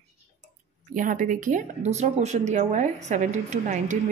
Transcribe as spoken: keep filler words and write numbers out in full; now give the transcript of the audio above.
यहाँ पे देखिए दूसरा क्वेश्चन दिया हुआ है seventeen to nineteen.